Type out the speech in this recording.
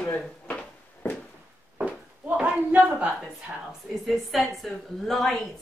What I love about this house is this sense of light.